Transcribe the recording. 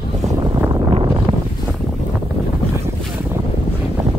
(no speech)